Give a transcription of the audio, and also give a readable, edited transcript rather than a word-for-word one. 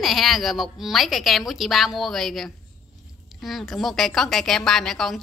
Này ha, rồi một mấy cây kem của chị ba mua rồi. Ừ, mua cây có cây kem ba mẹ con.